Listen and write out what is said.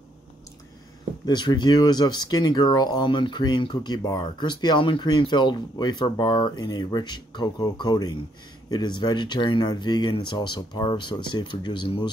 This review is of Skinnygirl Almond Cream Cookie Bar. Crispy almond cream filled wafer bar in a rich cocoa coating. It is vegetarian, not vegan. It's also parve, so it's safe for Jews and Muslims.